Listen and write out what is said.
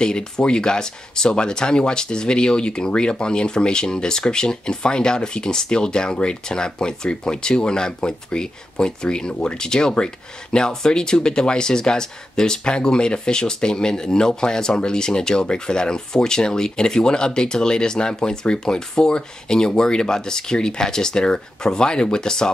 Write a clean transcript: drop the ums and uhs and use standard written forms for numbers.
For you guys. So by the time you watch this video, you can read up on the information in the description and find out if you can still downgrade to 9.3.2 or 9.3.3 in order to jailbreak. Now, 32-bit devices, guys, there's Pangu made official statement, no plans on releasing a jailbreak for that, unfortunately. And if you want to update to the latest 9.3.4 and you're worried about the security patches that are provided with the